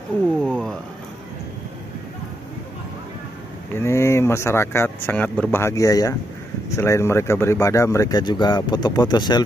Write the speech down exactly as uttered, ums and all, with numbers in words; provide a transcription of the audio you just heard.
Wah. Ini masyarakat sangat berbahagia ya. Selain mereka beribadah, mereka juga foto-foto selfie.